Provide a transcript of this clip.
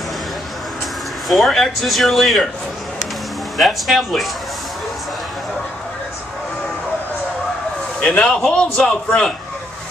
4X is your leader. That's Hemley. And now Holmes out front.